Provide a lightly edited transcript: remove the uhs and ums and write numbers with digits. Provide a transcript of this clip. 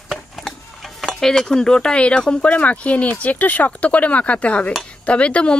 এই দেখুন ডোটা এরকম করে মাখিয়ে নিয়েছি, একটু শক্ত করে মাখাতে হবে, তবেই তো মোমো।